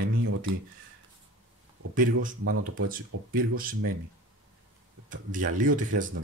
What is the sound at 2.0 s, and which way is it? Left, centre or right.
Speech, right.